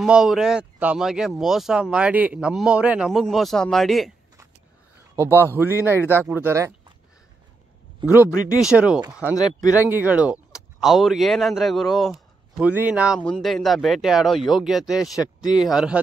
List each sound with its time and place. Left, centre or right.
0.0 s speech: centre
5.1 s speech: centre
8.0 s speech: centre
9.6 s speech: centre
9.8 s speech: centre
15.1 s speech: centre
15.7 s speech: centre